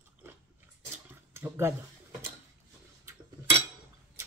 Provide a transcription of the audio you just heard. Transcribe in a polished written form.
Oh God.